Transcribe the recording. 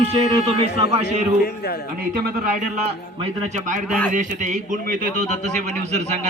शेर है तो मैं सवा शेर हूँ. आणि इथे मात्र रायडरला मैदानाच्या बाहेर जाण्याचे यश येते. एक गुण मिळतोय तो दत्तसेवा निवसर संघाला.